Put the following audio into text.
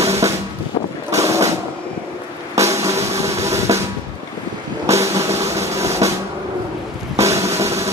(no speech)